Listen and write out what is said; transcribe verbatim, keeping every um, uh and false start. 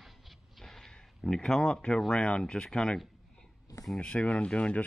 When you come up to a round, just kind of, can you see what I'm doing? Just